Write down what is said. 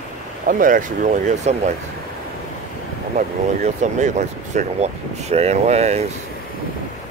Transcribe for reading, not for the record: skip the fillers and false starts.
I might actually be willing to get something like, I might be willing to get something to eat, like some chicken wings.